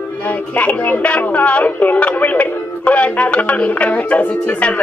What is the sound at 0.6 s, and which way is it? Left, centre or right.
Speech, left.